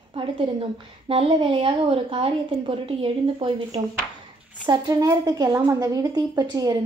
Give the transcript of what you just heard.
படுத்திருந்தோம். நல்ல வேளையாக ஒரு காரியத்தின் பொருட்டு எழுந்து போய்விட்டோம். சற்று நேரத்துக்கெல்லாம் அந்த வீடு தீப்பற்றி எரிந்தது.